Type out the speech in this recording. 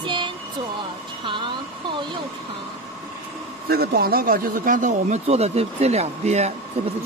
先左长后右长。这个短导管就是刚才我们做的这两边，这不是。